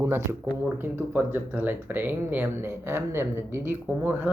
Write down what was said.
গুণ আছে, কোমর কিন্তু পর্যাপ্ত হেলাইতে পারে, এমনি এমনি এমনি এমনি দিদি কোমর হেলা।